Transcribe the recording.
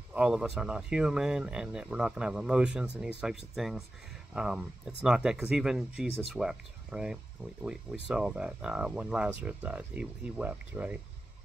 All of us are not human and that we're not going to have emotions and these types of things. It's not that, because even Jesus wept, right? We saw that when Lazarus died, he wept, right?